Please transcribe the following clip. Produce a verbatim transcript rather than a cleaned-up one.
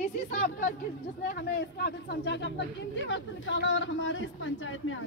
D C साहब का, जिसने हमें इस काबिल समझा कि अपना कीमती वक्त निकाला और हमारे इस पंचायत में आए।